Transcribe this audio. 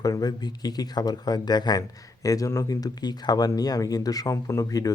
করেন ভাই কী কী খাবার খাওয়ায় দেখান, এই জন্য কিন্তু কী খাবার নিয়ে আমি কিন্তু সম্পূর্ণ ভিডিও।